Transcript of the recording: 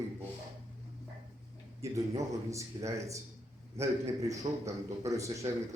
Бог. І до нього він схиляється. Навіть не прийшов там до первосвященника.